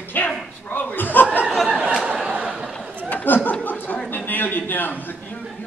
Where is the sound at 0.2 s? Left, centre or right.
Left.